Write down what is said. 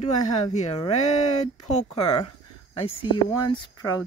Do I have here? Red poker. I see one sprout.